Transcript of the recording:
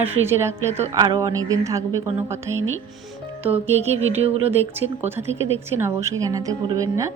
আর ফ্রিজে রাখলে তো আরও অনেক দিন থাকবে, কোনো কথাই নেই। তো কে কে ভিডিওগুলো দেখছেন, কোথা থেকে দেখছেন অবশ্যই জানাতে ভুলবেন না।